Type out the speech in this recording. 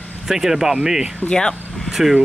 Thinking about me. Yep. To